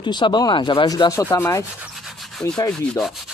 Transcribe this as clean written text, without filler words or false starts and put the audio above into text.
E o sabão lá, já vai ajudar a soltar mais o encardido, ó.